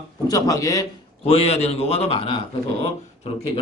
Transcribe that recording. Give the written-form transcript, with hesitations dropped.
복잡하게 구해야 되는 경우가 더 많아. 그래서 저렇게.